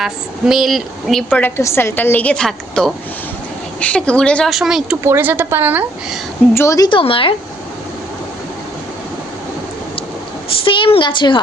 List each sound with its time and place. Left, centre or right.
0.0 s a woman's voice: centre
1.3 s a woman's voice: left
4.4 s a woman's voice: centre
5.0 s a woman's voice: right
6.5 s a woman's voice: left
6.9 s speech: left
10.7 s a woman's voice: left